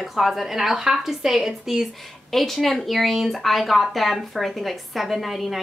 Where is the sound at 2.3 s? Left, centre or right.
Centre.